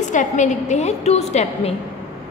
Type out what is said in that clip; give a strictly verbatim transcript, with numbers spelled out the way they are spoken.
Step में लिखते हैं? टू स्टेप में।